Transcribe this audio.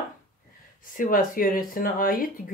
Sivas yöresine ait.